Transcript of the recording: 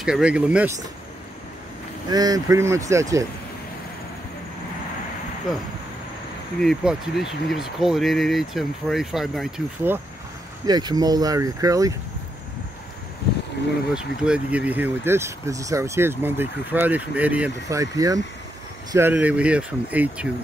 Got regular mist, and pretty much that's it. So, if you need any parts of this, you can give us a call at 888-748-5924. Yeah, it's from Mo, Larry, or Curly. And one of us will be glad to give you a hand with this. Business hours here is Monday through Friday from 8 a.m. to 5 p.m. Saturday we're here from 8 to